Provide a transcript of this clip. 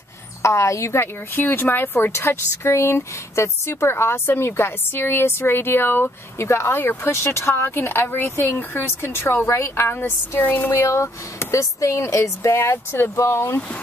You've got your huge MyFord touchscreen that's super awesome. You've got Sirius radio. You've got all your push-to-talk and everything, cruise control right on the steering wheel. This thing is bad to the bone.